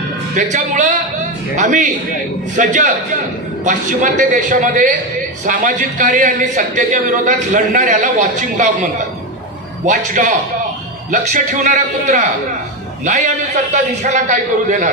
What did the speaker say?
त्याच्यामुळं आम्ही सजग पाश्चिमात्य देशामध्ये सामाजिक कार्य आणि सत्तेच्या विरोधात लढणाऱ्याला वॉचिंग डॉग म्हणतात. वॉच डॉग, लक्ष ठेवणारा कुत्रा. नाही आम्ही सत्ताधीशाला काय करू देणार.